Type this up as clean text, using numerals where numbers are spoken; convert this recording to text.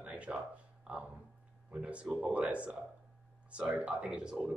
Nature. We know school holidays suck. So I think it just all